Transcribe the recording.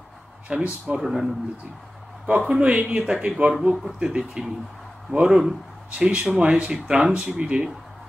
স্বামী স্মরণানন্দজি। কখনো এই নিয়ে তাকে গর্ব করতে দেখিনি, বরং সেই সময় সেই ত্রাণ শিবিরে